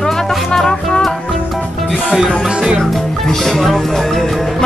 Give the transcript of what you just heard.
Atau ke Maroko? Ini Kairo Mesir, ini Maroko.